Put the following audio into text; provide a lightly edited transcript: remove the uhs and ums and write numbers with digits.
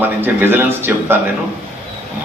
సంబంధించి విజిలెన్స్ చెప్తాను నేను.